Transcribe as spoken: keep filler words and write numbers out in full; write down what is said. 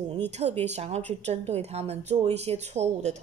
你特别想要去针对他们做一些错误的。